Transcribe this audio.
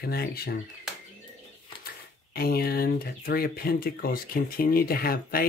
Connection. And Three of Pentacles, continue to have faith.